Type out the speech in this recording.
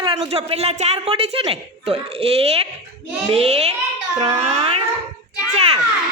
કરવાનું. જો પેલા ચાર કોડી છે ને, તો 1, 2, 3, 4.